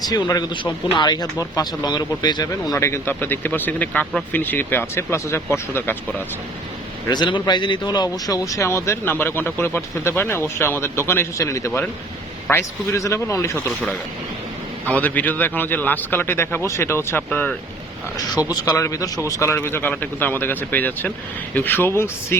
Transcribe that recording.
ওনারা কিন্তু সম্পূর্ণ 2.5 হাত ভর 5 হাত লংয়ের উপর পেয়ে যাবেন। ওনারা কিন্তু আপনারা দেখতে পাচ্ছেন এখানে কাটওয়ার্ক ফিনিশিং আছে, প্লাস হচ্ছে কটসুতার কাজ করা আছে। রিজনেবল প্রাইসে নিতে হলে অবশ্যই অবশ্যই আমাদের নাম্বারে কন্ট্যাক্ট করে ফেলতে পারেন। অবশ্যই আমাদের দোকানে এসে চালিয়ে নিতে পারেন। প্রাইস খুবই রিজনেবল, অনলি 1700 টাকা। আমাদের ভিডিওতে দেখানো যে লাস্ট কালারটি দেখাবো সেটা হচ্ছে আপনার সবুজ কালারের ভিতর। সবুজ কালারের ভিতর কালারটা কিন্তু আমাদের কাছে পেয়ে যাচ্ছেন এবং সবুজ সি।